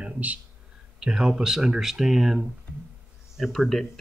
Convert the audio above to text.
To help us understand and predict.